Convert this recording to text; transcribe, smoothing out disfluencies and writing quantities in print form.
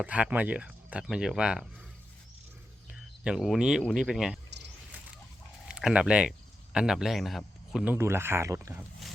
ทักมาเยอะครับทักมาเยอะว่า อย่างอูนี้เป็นไง อันดับแรกนะครับ คุณต้องดูราคารถนะครับ